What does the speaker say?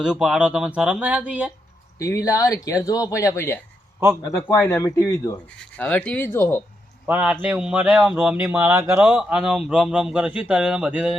બધું પાડો, તમને શરમ નહીં આવતી યાર? ટીવી લાવો રે, ઘેર જોવો પડ્યા પડ્યા. કોક આ તો કોઈ ને અમે ટીવી જો. હવે ટીવી જોહો. પણ આટલી ઉંમરે આમ રોમની માળા કરો અને આમ રોમ રોમ કરો, શું તમે બધી?